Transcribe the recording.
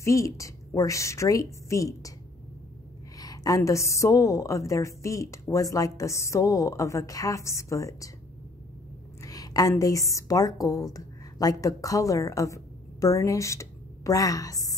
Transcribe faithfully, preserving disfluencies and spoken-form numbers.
Feet were straight feet, and the sole of their feet was like the sole of a calf's foot, and they sparkled like the color of burnished brass.